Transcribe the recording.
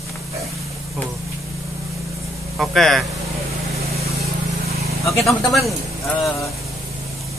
Oke. Oke teman-teman.